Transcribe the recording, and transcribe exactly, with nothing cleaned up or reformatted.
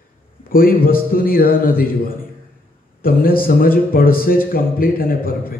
કોઈ વસ્તુની રાહ નથી જોવાની, તમને સમજ પડશે જ કમ્પ્લીટ અને પરફેક્ટ.